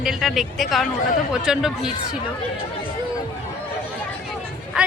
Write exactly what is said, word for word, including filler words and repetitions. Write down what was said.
প্যান্ডেলটা দেখতে, কারণ ওটা তো প্রচণ্ড ভিড় ছিল। আর।